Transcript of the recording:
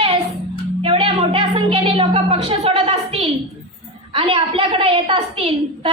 एवढ्या मोठ्या संख्येने लोक पक्ष सोडत असतील आणि आपल्याकडे येत असतील तर.